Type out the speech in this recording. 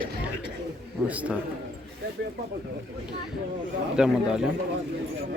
Ось так. Йдемо далі.